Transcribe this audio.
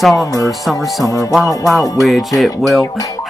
Summer, summer, summer, wow, wow, widget will.